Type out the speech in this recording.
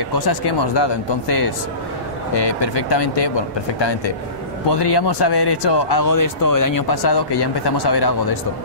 Cosas que hemos dado. Entonces, perfectamente, bueno, perfectamente. Podríamos haber hecho algo de esto el año pasado, que ya empezamos a ver algo de esto.